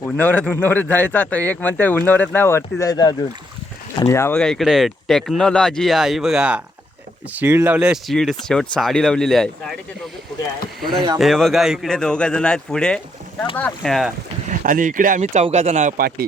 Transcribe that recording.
उन्हवरत उन्हवरत जायचा तर एक म्हणते उन्हवरत नाही, वरती जायचं अजून. आणि या बघा इकडे टेक्नॉलॉजी आहे. ही बघा, शीड लावले, शीड शेवट साडी लावलेली आहे. हे बघा, इकडे दोघा जण आहेत पुढे. हा. आणि इकडे आम्ही चौघा जण आहोत पाठी.